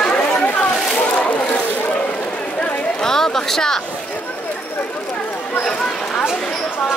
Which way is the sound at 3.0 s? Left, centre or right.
Centre.